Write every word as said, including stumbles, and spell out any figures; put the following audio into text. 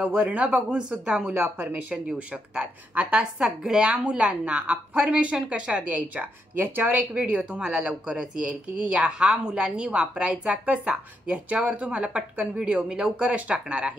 वर्ण बघून सुद्धा मुलं अफर्मेशन देऊ शकतात. आता सगळ्या मुलांना अफर्मेशन कशा द्यायच्या याच्यावर एक व्हिडिओ तुम्हाला लवकरच येईल की या हा मुलांनी वापरायचा कसा, याच्यावर तुम्हाला पटकन व्हिडिओ मी लवकरच टाकणार आहे.